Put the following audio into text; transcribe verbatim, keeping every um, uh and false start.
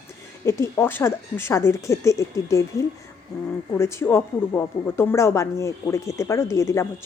এটি অসাধারণ স্বাদের খেতে একটি ডেভিল করেছি, অপূর্ব অপূর্ব। তোমরাও বানিয়ে করে খেতে পারো। দিয়ে দিলাম হচ্ছে।